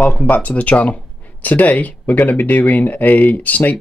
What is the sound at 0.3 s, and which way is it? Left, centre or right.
Speech, left.